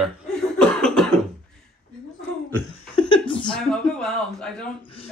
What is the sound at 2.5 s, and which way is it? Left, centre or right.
Laughter, centre.